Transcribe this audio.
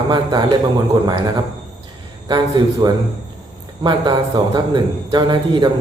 มาตราและประมวลกฎหมายนะครับ การสืบสวน มาตรา2/1เจ้าหน้าที่ตำ